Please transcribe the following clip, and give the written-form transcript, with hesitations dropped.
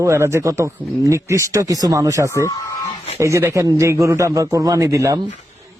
এরা যে কত নিকৃষ্ট কিছু মানুষ আছে। এই যে দেখেন, যে গরুটা আমরা কোরবানি দিলাম,